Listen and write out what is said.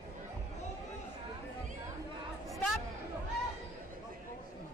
Stop!